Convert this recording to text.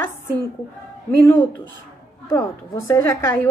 5 minutos. Pronto, você já caiu.